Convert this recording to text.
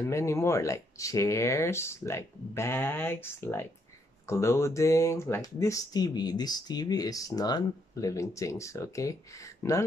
And many more, like chairs, like bags, like clothing, like this TV. This TV is non-living things, okay?